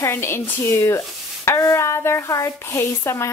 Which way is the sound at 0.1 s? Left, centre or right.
Left.